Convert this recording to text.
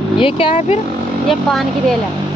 ये क्या है फिर? ये पान की बेल है।